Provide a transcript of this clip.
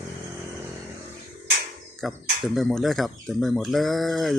ครับเต็มไปหมดเลยครับเต็มไปหมดเลย